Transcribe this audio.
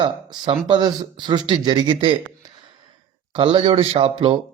సంపద సృష్టి జరిగితే కళ్ళజోడు షాప్లో.